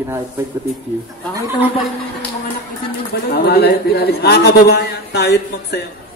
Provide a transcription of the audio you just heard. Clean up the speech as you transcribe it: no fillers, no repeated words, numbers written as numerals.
Kinain pa yung kutitsi. Pangit naman pa rin yung mga nakisin yung balon. Tama lang yung pinalis. Mga kababayan, tayo't magsayaw.